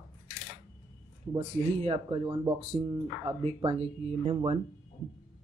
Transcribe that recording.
तो बस यही है आपका जो अनबॉक्सिंग, आप देख पाएंगे कि M1।